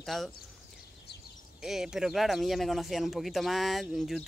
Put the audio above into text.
Pero claro, a mí ya me conocían un poquito más, YouTube.